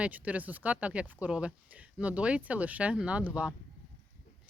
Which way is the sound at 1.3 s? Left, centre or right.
Centre.